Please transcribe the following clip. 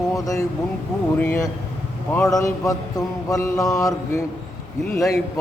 கோதை முன்கூறிய பாடல் பத்தும் வல்லார்க்கு இல்லை.